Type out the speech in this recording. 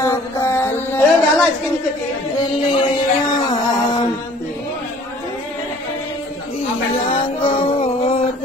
तेल डाला इसके नीचे, तेल। दिया।